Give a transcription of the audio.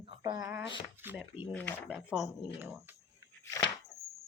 ครับ แบบอีเมล แบบฟอร์มอีเมลอะ